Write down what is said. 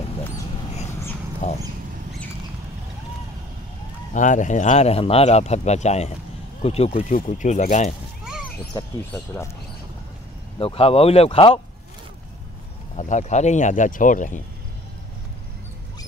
खाओ। आ रहे हैं, आ रहे हैं, मार आफत बचाए हैं, कुछ कुछ कुछ लगाए हैं। ये कत्ती ससुरा लो खाओ, लो खाओ। आधा खा रही हैं, आधा छोड़ रही हैं।